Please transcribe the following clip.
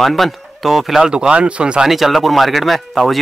दुकान पर। तो फिलहाल दुकान सुनसानी चल रहा पूरे मार्केट में। ताऊ जी।